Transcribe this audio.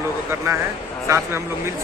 लोगों को करना है, साथ में हम लोग मिल।